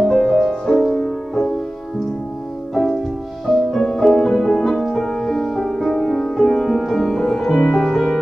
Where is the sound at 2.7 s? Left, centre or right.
Centre.